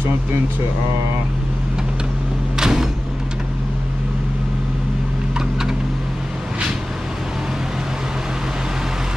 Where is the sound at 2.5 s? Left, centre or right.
Centre.